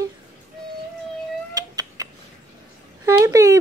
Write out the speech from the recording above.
Hi, baby.